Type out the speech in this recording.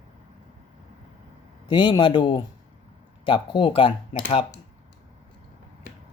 ทีนี้มาดู จับคู่กันนะครับ